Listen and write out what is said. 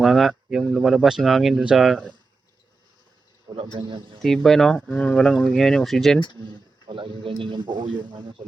Bunganga, yung lumalabas yung hangin dun sa Wala ganyan yung tibay, no? Walang ganyan yung oxygen. Wala yung ganyan yung buo yung ano sa.